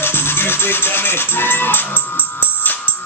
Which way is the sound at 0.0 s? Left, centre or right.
Left.